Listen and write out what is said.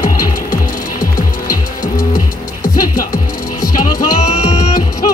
センター近本。